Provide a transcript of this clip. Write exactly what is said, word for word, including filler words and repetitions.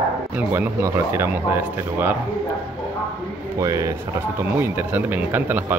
Bueno, nos retiramos de este lugar. Pues resultó muy interesante, me encantan las pagodas.